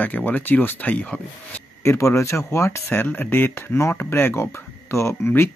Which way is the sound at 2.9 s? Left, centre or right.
Left.